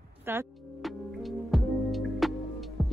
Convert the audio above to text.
That's